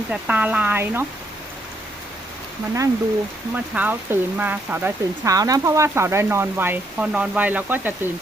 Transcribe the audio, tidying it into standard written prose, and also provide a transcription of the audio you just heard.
จะตาลายเนาะ มานั่งดูเมื่อเช้าตื่นมาสาวดอยตื่นเช้านะ เพราะว่าสาวดอยนอนไวพอนอนไวเราก็จะตื่น